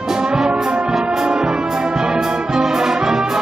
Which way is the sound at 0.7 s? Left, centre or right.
Right.